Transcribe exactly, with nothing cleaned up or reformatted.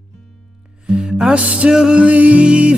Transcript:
I still believe.